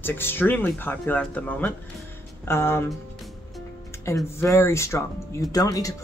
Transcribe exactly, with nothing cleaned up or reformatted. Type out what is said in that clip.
It's extremely popular at the moment, um, and very strong. You don't need to